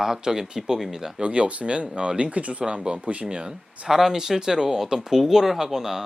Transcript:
과학적인 비법입니다. 여기 없으면 링크 주소를 한번 보시면 사람이 실제로 어떤 보고를 하거나